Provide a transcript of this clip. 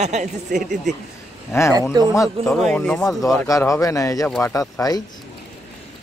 হ্যাঁ, অন্য মাছ, তবে অন্য মাছ দরকার হবে না, এই যে বাটার সাইজ।